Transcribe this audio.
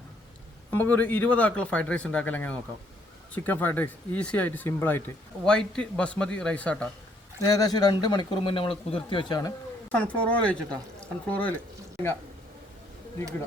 നമുക്കൊരു 20 ആക്കുള്ള fried rice ഉണ്ടാക്കൽ എങ്ങനെ നോക്കാം. Chicken fried rice easy ആയിട്ട് സിമ്പിളായിട്ട്. വൈറ്റ് ബസ്മതി റൈസ് ആട്ടാ. ഇത് ഏകദേശം 2 മണിക്കൂർ മുന്നേ നമ്മൾ കുതിർത്തി വെച്ചാണ്. സൺഫ്ലവർ ഓയിൽ വെച്ചിട്ടാ. Sunflower oil ഇതിക്കിടാം.